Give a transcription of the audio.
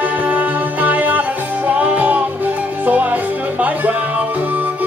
My honor strong, so I stood my ground.